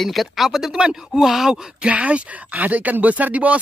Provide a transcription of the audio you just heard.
Ini ikan apa teman-teman? Wow, guys, ada ikan besar di bawah.